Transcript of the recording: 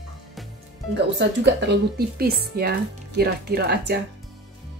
Nggak usah juga terlalu tipis ya, kira-kira aja.